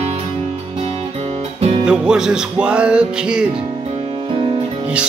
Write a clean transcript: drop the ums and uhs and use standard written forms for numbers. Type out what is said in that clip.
There was this wild kid, he